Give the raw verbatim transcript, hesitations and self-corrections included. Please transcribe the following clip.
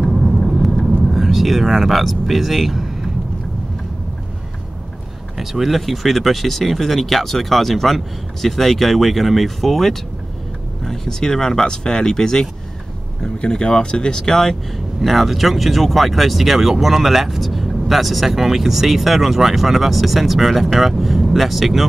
And we see the roundabout's busy. Okay, so we're looking through the bushes, seeing if there's any gaps for the cars in front, because if they go, we're gonna move forward. Now you can see the roundabout's fairly busy. And we're gonna go after this guy. Now the junction's all quite close together. We've got one on the left, that's the second one we can see. Third one's right in front of us, so centre mirror, left mirror, left signal.